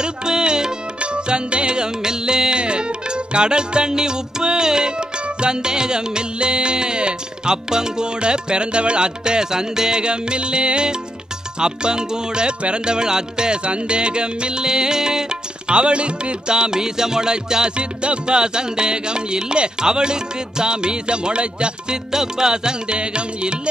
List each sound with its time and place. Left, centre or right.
0.0 s music: right
13.7 s music: right
17.7 s music: right
22.1 s music: right